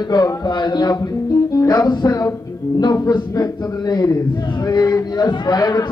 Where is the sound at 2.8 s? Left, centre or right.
Left.